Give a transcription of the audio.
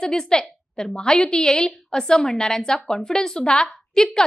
दिसतंय, तर महायुती येईल असं म्हणणाऱ्यांचा कॉन्फिडन्स सुद्धा तितका.